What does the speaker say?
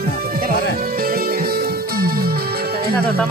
Acha, ena do.